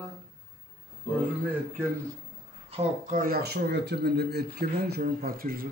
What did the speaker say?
Оьзюм этген, халкъгъа яхшылыкъ этемен деп этгенмен, шону подтверждать.